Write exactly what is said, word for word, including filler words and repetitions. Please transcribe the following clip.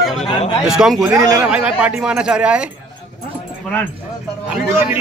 इसको हम गोदी नहीं ले रहे भाई, भाई पार्टी में आना चाह रहा है।